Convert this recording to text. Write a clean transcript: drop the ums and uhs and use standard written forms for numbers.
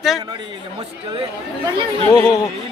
ನೋಡಿ, ಇಲ್ಲಿ ಮುಚ್ತೀವಿ. ಓಹೋ.